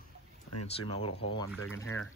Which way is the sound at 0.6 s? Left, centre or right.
Centre.